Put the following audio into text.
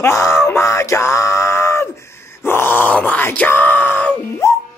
Oh my god! Oh my god!